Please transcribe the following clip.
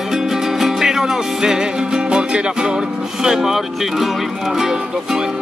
Pero no sé por qué la flor se marchitó y muriendo fue.